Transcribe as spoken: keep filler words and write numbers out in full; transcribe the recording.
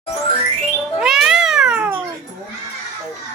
Meow.